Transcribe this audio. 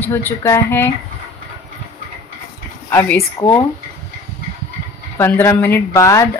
हो चुका है। अब इसको 15 मिनट बाद।